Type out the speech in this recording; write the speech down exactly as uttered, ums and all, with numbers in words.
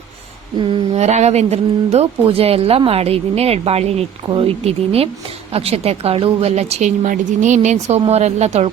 ರಾಘವೇಂದ್ರಂದು ಪೂಜೆ ಎಲ್ಲ ಮಾಡಿದ್ದೀನಿ. ಎರಡು ಬಾಳೆಹಣ್ಣು ಇಟ್ಕೊ ಇಟ್ಟಿದ್ದೀನಿ. ಅಕ್ಷತೆ ಕಾಳು ಹೂವೆಲ್ಲ ಚೇಂಜ್ ಮಾಡಿದ್ದೀನಿ. ಇನ್ನೇನು ಸೋಮವಾರ ಎಲ್ಲ ತೊಳ್ಕೊ.